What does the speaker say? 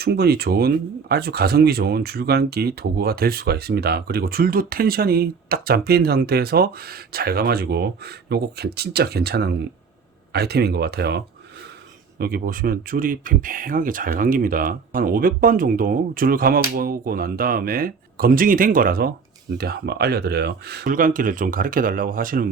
충분히 좋은, 아주 가성비 좋은 줄감기 도구가 될 수가 있습니다. 그리고 줄도 텐션이 딱 잡힌 상태에서 잘 감아지고, 요거 진짜 괜찮은 아이템인 것 같아요. 여기 보시면 줄이 팽팽하게 잘 감깁니다. 한 500번 정도 줄을 감아보고 난 다음에 검증이 된 거라서 근데 한번 알려드려요. 줄 감기를 좀 가르쳐 달라고 하시는